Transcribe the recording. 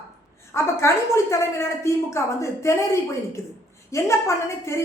அப்ப கனிமொழி தலைமையிலான திமுக வந்து திணறி போய் நிற்குது. என்ன பண்ணனே தெரியல.